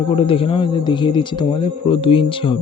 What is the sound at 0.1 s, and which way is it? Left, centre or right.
Speech, centre.